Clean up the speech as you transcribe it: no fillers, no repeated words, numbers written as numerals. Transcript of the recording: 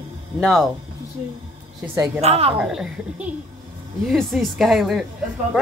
No. She said get off of her. You see Skylar.